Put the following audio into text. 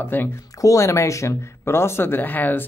Thing. Cool animation, but also that it has